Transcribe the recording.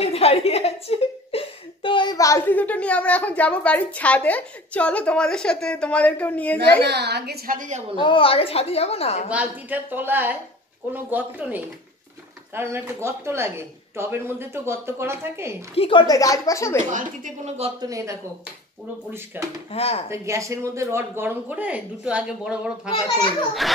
দাঁড়িয়ে আছি। তো এই বালতি দুটো নিয়ে আমরা এখন যাবো বাড়ির ছাদে। চলো তোমাদের সাথে তোমাদেরকেও নিয়ে যাই। না, আগে ছাদে যাব না। ও আগে ছাদে যাবো না। বালতিটার তলায় কোনো গর্ত নেই, কারণ একটা গর্ত লাগে, টবের মধ্যে তো গর্ত করা থাকে। কি করবে, গাছ বসাবে? বালতিতে কোনো গর্ত নেই, দেখো পুরো পরিষ্কার। হ্যাঁ, তো গ্যাসের মধ্যে রড গরম করে দুটো আগে বড় বড় ফাঁকা করে।